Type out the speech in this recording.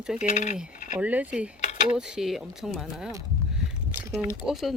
쪽에 얼레지 꽃이 엄청 많아요. 지금 꽃은